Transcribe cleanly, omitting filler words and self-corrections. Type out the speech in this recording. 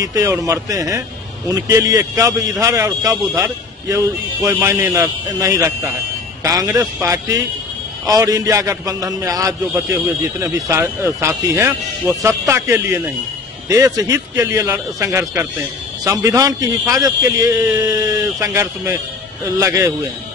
जीते और मरते हैं, उनके लिए कब इधर और कब उधर ये कोई मायने नहीं रखता है। कांग्रेस पार्टी और इंडिया गठबंधन में आज जो बचे हुए जितने भी साथी हैं वो सत्ता के लिए नहीं, देश हित के लिए संघर्ष करते हैं, संविधान की हिफाजत के लिए संघर्ष में लगे हुए हैं।